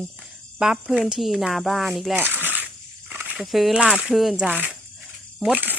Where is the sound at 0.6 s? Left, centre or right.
Centre.